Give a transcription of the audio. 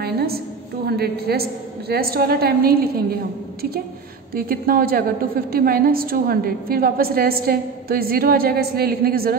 Minus 200, rest वाला time नहीं लिखेंगे हम, ठीक है। तो ये कितना हो जाएगा 250 माइनस 200, फिर वापस रेस्ट है तो ये ज़ीरो आ जाएगा, इसलिए लिखने की ज़रूरत।